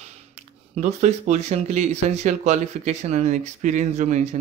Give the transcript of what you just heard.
दोस्तों, इस पोजीशन के लिए essential qualification and experience जो मेंशन